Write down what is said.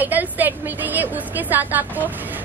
Bridal set मिल रही है, उसके साथ आपको।